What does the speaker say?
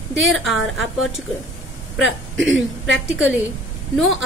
There are practically no.